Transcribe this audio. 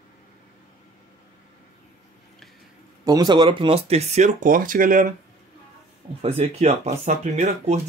Vamos agora para o nosso terceiro corte, galera. Vamos fazer aqui, ó, passar a primeira cor de